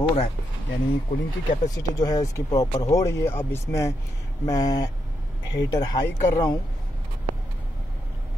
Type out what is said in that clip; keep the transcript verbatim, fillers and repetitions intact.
हो रहा है, यानी कूलिंग की कैपेसिटी जो है इसकी प्रॉपर हो रही है। अब इसमें मैं हीटर हाई कर रहा हूँ।